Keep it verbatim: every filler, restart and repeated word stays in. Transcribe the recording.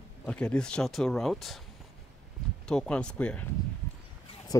Okay, this shuttle route, To Kwan Square. So.